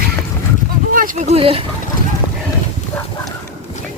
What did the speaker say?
Chodźmy góry.